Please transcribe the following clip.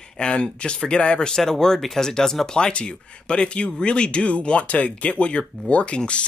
And just forget I ever said a word because it doesn't apply to you. But if you really do want to get what you're working so